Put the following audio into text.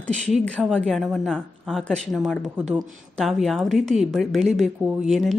ಅತಿ ಶೀಘ್ರವಾಗಿ ಹಣವನ್ನು ಆಕರ್ಷಣೆ ಮಾಡಬಹುದು. ತಾವು ಯಾವ ರೀತಿ ಬೆಳಿಬೇಕು, ಏನೆಲ್ಲ.